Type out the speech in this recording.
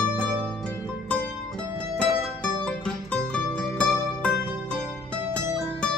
(no speech)